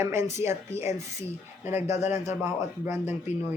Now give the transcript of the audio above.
MNC at TNC na nagdadala ng trabaho at brand ng Pinoy.